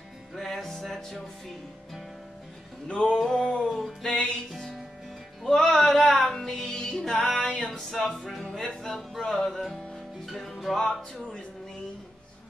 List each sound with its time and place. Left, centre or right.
0.4 s music: centre
2.9 s music: centre